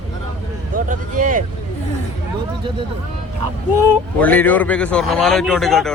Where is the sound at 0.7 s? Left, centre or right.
Right.